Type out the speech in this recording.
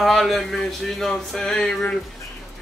Holler at me and shit, you know what I'm saying? I ain't really.